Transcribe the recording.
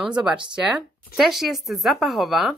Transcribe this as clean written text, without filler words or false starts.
Zobaczcie. Też jest zapachowa.